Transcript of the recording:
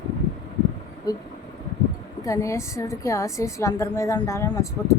గణేశుడికి ఆశీస్సులు అందరి మీద ఉండాలని మనస్ఫూర్తి.